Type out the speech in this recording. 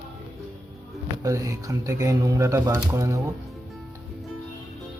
এবার এখান থেকে এই নোংরাটা বার করে নেব।